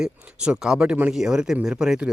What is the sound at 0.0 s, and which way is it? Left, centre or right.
Speech, centre.